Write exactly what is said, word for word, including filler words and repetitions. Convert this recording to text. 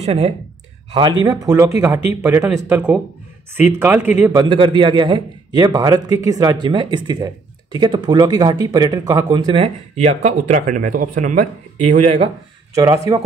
Question है, हाल ही में फूलों की घाटी पर्यटन स्थल को शीतकाल के लिए बंद कर दिया गया है, यह भारत के किस राज्य में स्थित है? ठीक है, तो फूलों की घाटी पर्यटन कहाँ कौन से में है? ये आपका उत्तराखंड में है, तो option number A हो जाएगा। चौरासीवां।